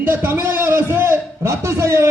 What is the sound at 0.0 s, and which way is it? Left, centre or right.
A man's voice, right.